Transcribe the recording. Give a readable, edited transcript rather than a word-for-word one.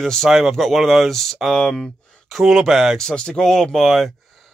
The same. I've got one of those cooler bags, so I stick all of my